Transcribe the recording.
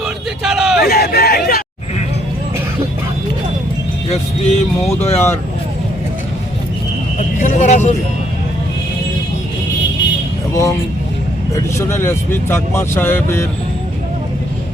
SP মহোদয়ার এবং additional SP Chakma সাহেবের।